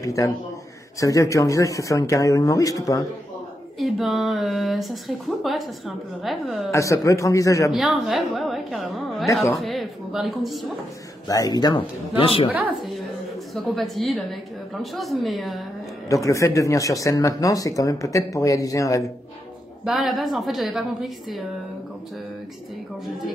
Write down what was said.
Capitale. Ça veut dire que tu envisages de faire une carrière humoriste ou pas? Eh ben, ça serait cool, ouais, ça serait un peu le rêve. Ah, ça peut être envisageable. Bien un rêve, ouais, carrément. Ouais. D'accord. Après, il faut voir les conditions. Bah évidemment, bien sûr. Non, mais voilà, faut que ce soit compatible avec plein de choses, mais. Donc le fait de venir sur scène maintenant, c'est quand même peut-être pour réaliser un rêve. Bah à la base, en fait, j'avais pas compris que c'était quand j'étais.